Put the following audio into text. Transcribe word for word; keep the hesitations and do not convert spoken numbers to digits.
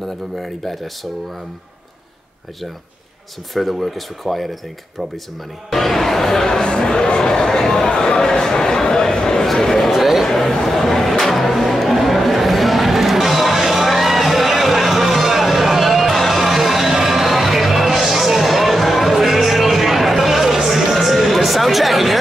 None of them are any better, so um, I don't know. Some further work is required, I think. Probably some money. So today. Sound check in here.